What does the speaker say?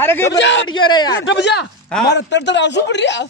अरे कई फर्क पड़ गयो रे यार। टप जा। हाँ। मारे तड़ तड़ आंसू पड़ रिया।